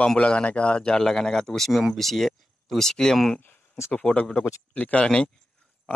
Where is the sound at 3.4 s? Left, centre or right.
Left.